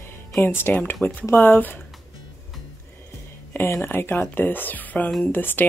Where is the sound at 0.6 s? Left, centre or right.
Left.